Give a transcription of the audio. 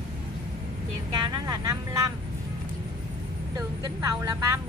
Chiều cao nó là 55. Đường kính bầu là 30.